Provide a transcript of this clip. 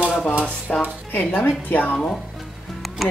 La pasta e la mettiamo.